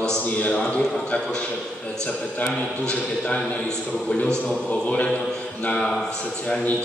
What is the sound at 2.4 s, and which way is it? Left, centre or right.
Speech, left.